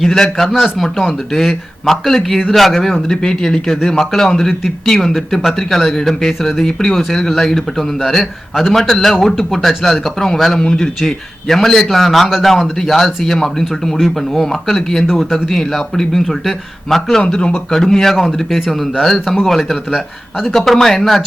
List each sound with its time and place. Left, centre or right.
0.0 s speech: centre
14.0 s speech: centre
14.4 s speech: centre